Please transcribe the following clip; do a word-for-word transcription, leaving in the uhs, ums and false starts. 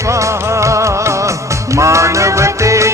वाहक मानवते.